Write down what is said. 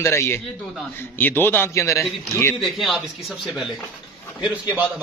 अंदर है ये? ये दो दांत में। ये दो दांत के अंदर है। ये देखें आप इसकी सबसे पहले, फिर उसके बाद।